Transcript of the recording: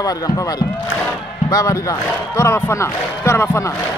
Mbabarira, mbabarira, mbabarira. Dore abafana, dore abafana.